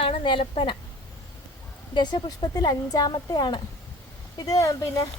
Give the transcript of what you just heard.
ആണ് നിലപ്പന. ദശപുഷ്പത്തിൽ അഞ്ചാമത്തെയാണ് ഇത്. പിന്നെ.